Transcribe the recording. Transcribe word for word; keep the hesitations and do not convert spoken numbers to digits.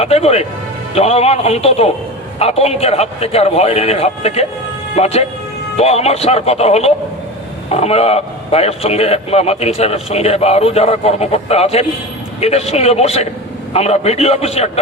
যাতে করে জনগণ অন্তত আতঙ্কের হাত থেকে আর ভয়ের হাত থেকে বাঁচে। তো আমার স্যার কথা হলো, আমরা ভাইয়ের সঙ্গে বা মাতিন সাহেবের সঙ্গে বা আরও যারা কর্মকর্তা আছেন এদের সঙ্গে বসে আমরা বিডিও অফিসে একটা।